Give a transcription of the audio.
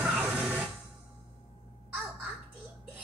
Oh, Octi.